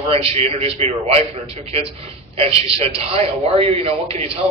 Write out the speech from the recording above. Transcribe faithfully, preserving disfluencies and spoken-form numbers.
And she introduced me to her wife and her two kids, and she said, "Hi, how are you? You know, what can you tell